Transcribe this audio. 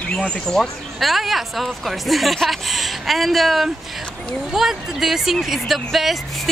You want to take a walk? Yes, of course. And what do you think is the best